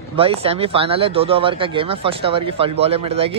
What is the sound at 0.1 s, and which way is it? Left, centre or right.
Speech, centre.